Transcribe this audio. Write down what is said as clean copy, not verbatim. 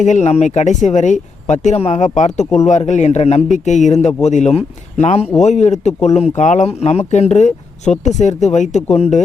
நம்மை கடைசி வரை பத்திரமாக பார்த்து கொள்வார்கள் என்ற நம்பிக்கை இருந்த போதிலும், நாம் ஓய்வு எடுத்து கொள்ளும் காலம் நமக்கென்று சொத்து சேர்த்து வைத்து கொண்டு.